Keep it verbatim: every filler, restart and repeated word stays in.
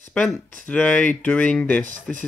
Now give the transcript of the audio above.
Spent today doing this. This is.